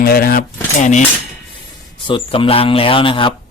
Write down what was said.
เลยนะครับ แค่นี้ สุดกำลังแล้วนะครับ